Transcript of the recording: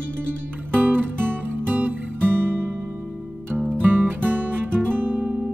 (no speech)